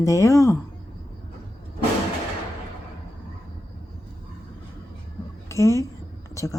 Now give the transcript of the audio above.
데요. 이렇게 제가.